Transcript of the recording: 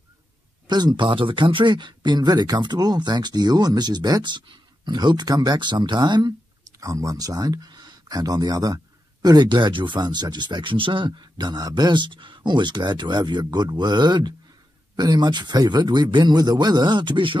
Pleasant part of the country, been very comfortable, thanks to you and Mrs. Betts. Hope to come back some time, on one side, and on the other, very glad you found satisfaction, sir. Done our best. Always glad to have your good word. Very much favoured we've been with the weather, to be sure.